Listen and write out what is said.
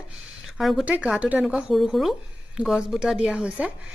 আৰু গোটেই গাটোত এনেকুৱা সৰু সৰু গছ বুটা দিয়া হৈছে।